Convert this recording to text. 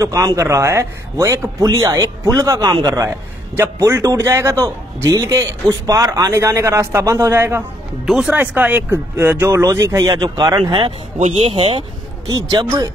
जो काम कर रहा है वो एक पुलिया, एक पुल का काम कर रहा है। जब पुल टूट जाएगा तो झील के उस पार आने जाने का रास्ता बंद हो जाएगा। दूसरा इसका एक जो लॉजिक है या जो कारण है वो ये है कि जब